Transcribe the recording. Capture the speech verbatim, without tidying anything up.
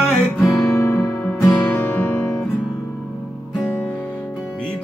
Mi.